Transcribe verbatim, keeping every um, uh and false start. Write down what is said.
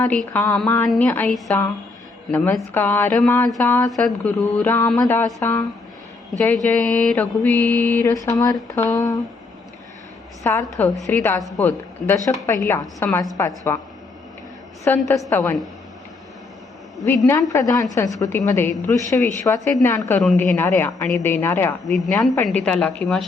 सारिखा मान्य ऐसा, नमस्कार माझा सद्गुरु रामदासा. जय जय रघुवीर समर्थ. सार्थ श्री दासबोध, दशक पहिला, समास पाचवा. संत स्तवन. विज्ञानप्रधान संस्कृतीमध्ये दृश्य विश्वाचे ज्ञान करून घेणाऱ्या आणि देणाऱ्या विज्ञान पंडिताला किंवा.